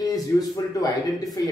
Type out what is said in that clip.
Is useful to identify.